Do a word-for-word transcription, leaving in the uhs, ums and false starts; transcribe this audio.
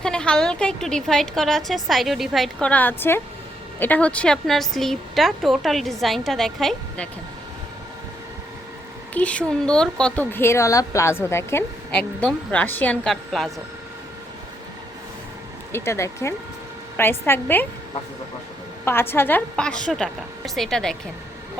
এখানে হালকা একটু ডিভাইড করা আছে, সাইডেও ডিভাইড করা আছে। এটা হচ্ছে আপনার স্লিভটা, টোটাল ডিজাইনটা দেখাই। দেখেন কি সুন্দর, কত ঘেরওয়ালা প্লাজো দেখেন, একদম রাশিয়ান কাট প্লাজো। এটা দেখেন, প্রাইস থাকবে পাঁচ হাজার পাঁচশো টাকা। এটা দেখেন।